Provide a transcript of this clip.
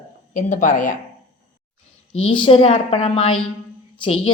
എന്ന് പറയാം. ഈശ്വരാർപ്പണമായി.